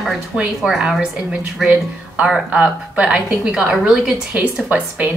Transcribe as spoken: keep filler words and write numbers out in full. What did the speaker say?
Our twenty-four hours in Madrid are up, but I think we got a really good taste of what Spain